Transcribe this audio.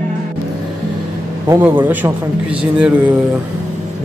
Bon bah voilà, je suis en train de cuisiner le